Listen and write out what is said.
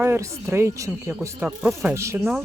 Stretching, якось так, Professional.